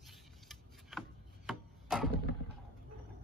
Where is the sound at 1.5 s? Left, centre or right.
Centre.